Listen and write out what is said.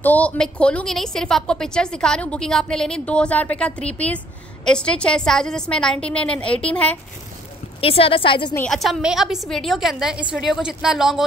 तो मैं खोलूंगी नहीं, सिर्फ आपको पिक्चर्स दिखा रही हूँ। बुकिंग आपने लेनी। 2000 रुपये का 3 पीस स्टिच है। साइजेस इसमें 19 एंड 18 है, इससे ज़्यादा साइजेस नहीं। अच्छा, मैं अब इस वीडियो के अंदर, इस वीडियो को जितना लॉन्ग हो